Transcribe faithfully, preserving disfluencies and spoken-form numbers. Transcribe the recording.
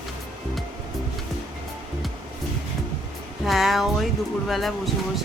হ্যাঁ, ওই দুপুরবেলা বসে বসে।